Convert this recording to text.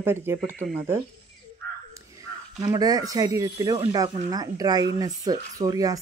പരിചയപ്പെടുത്തുന്നത്. നമ്മുടെ ശരീരത്തിൽ ഉണ്ടാകുന്ന ഡ്രൈനെസ്,